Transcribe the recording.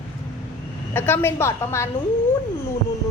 แล้วก็เมนบอร์ดประมาณนู้นนู่นนู่น